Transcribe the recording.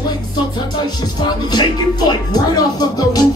So tonight she's finally taking flight right off of the roof.